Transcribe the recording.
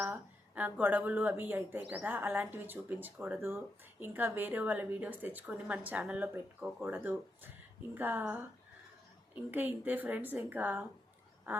గొడవలు అవి అవుతాయి కదా, అలాంటివి చూపించకూడదు. ఇంకా వేరే వాళ్ళ వీడియోస్ తెచ్చుకొని మన ఛానల్లో పెట్టుకోకూడదు. ఇంకా ఇంకా ఇంతే ఫ్రెండ్స్. ఇంకా.